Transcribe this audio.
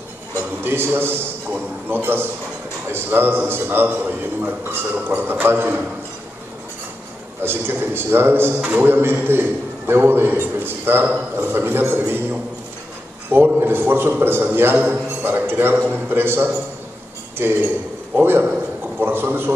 Las noticias con notas aisladas de Ensenada por ahí en una tercera o cuarta página. Así que felicidades y obviamente debo de felicitar a la familia Treviño por el esfuerzo empresarial para crear una empresa que, obviamente, por razones